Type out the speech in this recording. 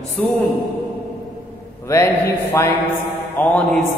Soon, when he finds on his